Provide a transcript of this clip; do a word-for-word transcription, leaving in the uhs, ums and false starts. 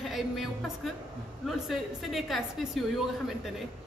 Ay meew, parce que loolu c'est c'est des cas spéciaux yoo nga xamante ne.